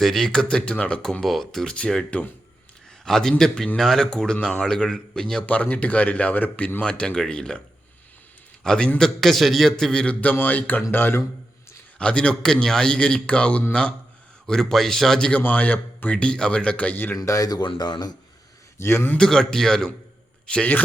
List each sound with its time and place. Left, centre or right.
0.0 s a man's voice: centre
0.6 s a man's voice: left
1.2 s a man's voice: centre
2.0 s a man's voice: left
3.0 s a man's voice: centre; by 6.8 s left
6.8 s a man's voice: centre
8.6 s a man's voice: centre
10.2 s speech: left
11.9 s a man's voice: centre
14.4 s a man's voice: centre
15.3 s a man's voice: left
17.2 s speech: left
18.8 s a man's voice: left
19.1 s a man's voice: centre